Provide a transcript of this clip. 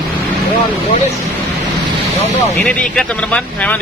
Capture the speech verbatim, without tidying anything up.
Ini diikat teman-teman, memang.